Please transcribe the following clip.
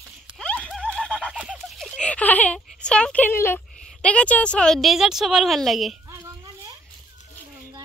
হ্যাঁ, সব খেয়ে নিল। দেখেছো, ডেজার্ট সবার ভাল লাগে।